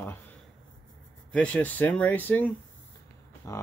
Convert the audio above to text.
Vicious Sim Racing.